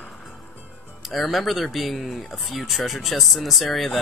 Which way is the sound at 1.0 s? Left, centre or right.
Centre.